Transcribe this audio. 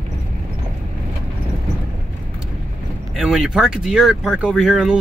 And when you park at the yurt, park over here on the